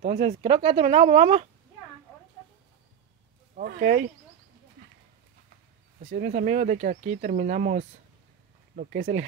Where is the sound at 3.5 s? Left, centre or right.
Right.